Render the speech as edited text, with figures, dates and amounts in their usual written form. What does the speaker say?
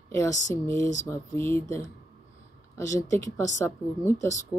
É assim mesmo a vida. A gente tem que passar por muitas coisas.